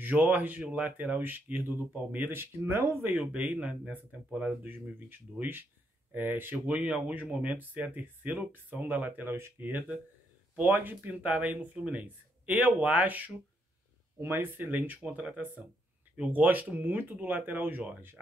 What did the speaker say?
Jorge, o lateral esquerdo do Palmeiras, que não veio bem nessa temporada 2022, chegou em alguns momentos a ser a terceira opção da lateral esquerda, pode pintar aí no Fluminense. Eu acho uma excelente contratação. Eu gosto muito do lateral Jorge.